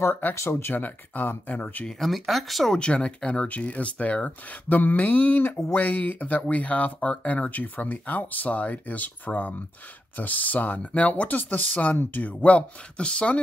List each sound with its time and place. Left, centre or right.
0.3 s speech: left
0.8 s speech: left
1.9 s speech: centre
2.8 s speech: left